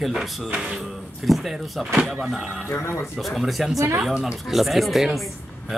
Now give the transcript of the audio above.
Que los cristeros apoyaban a los comerciantes, apoyaban a los cristeros. Los cristeros.